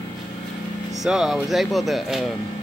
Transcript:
So I was able to